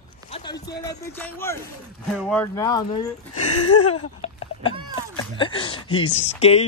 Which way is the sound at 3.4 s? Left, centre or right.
Left.